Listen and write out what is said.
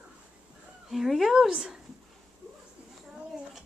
Here he goes.